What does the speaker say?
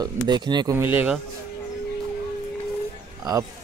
देखने को मिलेगा। आप।